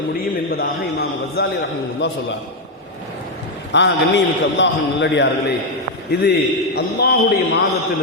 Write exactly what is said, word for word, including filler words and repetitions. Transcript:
முடியும் என்பதாக இமாம் கஸாலி ரஹ்மத்துல்லாஹ் சொல்றார். ஆ கண்ணியமிக்க அல்லாஹ் நல்லடியார்களே, இது அல்லாஹுடைய மாதத்தில்.